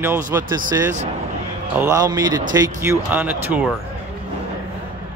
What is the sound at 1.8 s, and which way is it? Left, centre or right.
A man's voice, centre.